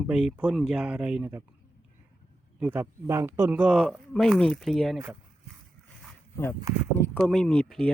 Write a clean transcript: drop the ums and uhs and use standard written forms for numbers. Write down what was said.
ไปพ่นยาอะไรนะครับ ดูครับบางต้นก็ไม่มีเพลี้ยนะครับ นี่ก็ไม่มีเพลี้ย